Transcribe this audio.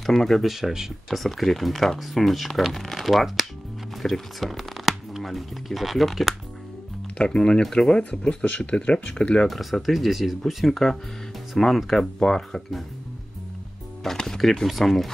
Это многообещающе. Сейчас открепим. Так, сумочка клатч. Крепится на маленькие такие заклепки. Так, ну она не открывается, просто сшитая тряпочка для красоты. Здесь есть бусинка. Сама она такая бархатная. Так, открепим саму.